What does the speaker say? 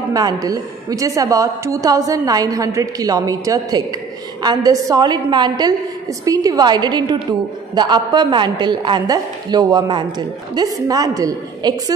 Mantle, which is about 2900 km thick, and the solid mantle is being divided into two, the upper mantle and the lower mantle. This mantle, excess